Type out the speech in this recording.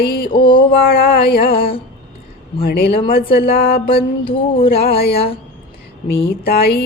ओवाळाया, म्हणेल मजला बंधुराया, मी ताई.